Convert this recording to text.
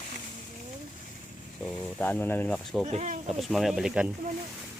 So taan mo namin mga kaskopi. Tapos mamaya balikan.